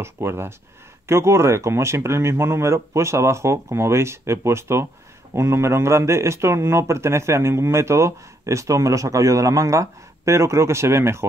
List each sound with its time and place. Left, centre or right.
0.0 s speech: right